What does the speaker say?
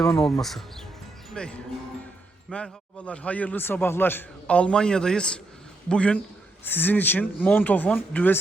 Hayvan olması. Bey, merhabalar, hayırlı sabahlar. Almanya'dayız. Bugün sizin için Montofon düve.